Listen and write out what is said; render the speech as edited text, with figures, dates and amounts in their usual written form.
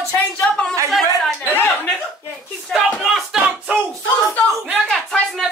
Change up on the Hey, you ready? Let's go, nigga. Yeah, keep Stomp one, stomp two. Two stomp. Nigga, I got Tyson at.